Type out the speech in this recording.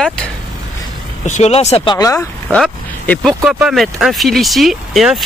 Parce que là, ça part là, hop. Et pourquoi pas mettre un fil ici et un fil.